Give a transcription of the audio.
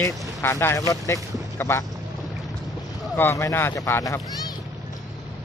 ผ่านได้ครับรถเล็กกระบะ ก็ไม่น่าจะผ่านนะครับ